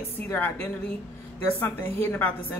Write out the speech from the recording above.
See their identity. There's something hidden about this